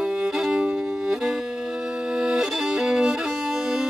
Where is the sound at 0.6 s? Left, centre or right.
Centre.